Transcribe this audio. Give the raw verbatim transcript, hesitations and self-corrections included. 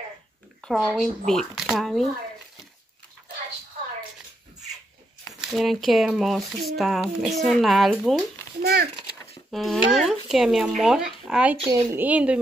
Growing Big Cami. Miren qué hermoso está. Es un álbum. Mm, qué mi amor. Ay, qué lindo.